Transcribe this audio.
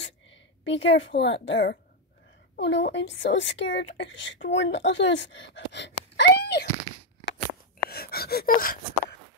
Be careful out there. Oh no, I'm so scared. I should warn the others.